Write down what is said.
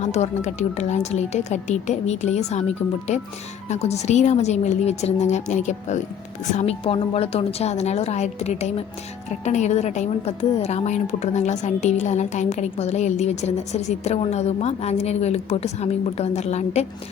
தோரணம் கட்டி விட்டுறலான்னு சொல்லிட்டு கட்டிட்டு வீட்லேயே சாமி கும்பிட்டு நான் கொஞ்சம் ஸ்ரீராம ஜெயம் எழுதி வச்சுருந்தேங்க. எனக்கு எப்போ சாமிக்கு போகணும் போல் தோணுச்சா, அதனால் ஒரு 1008 டைமு கரெக்டாக நான் எழுதுகிற டைமுன்னு பார்த்து ராமாயணம் போட்டிருந்தாங்களா சன் டிவியில், அதனால் டைம் கிடைக்கும் போதெல்லாம் எழுதி வச்சுருந்தேன். சரி சித்திரை ஒன்று அதுவுமா ஆஞ்சநேயர் கோயிலுக்கு போட்டு சாமி கும்பிட்டு வந்துடலான்ட்டு.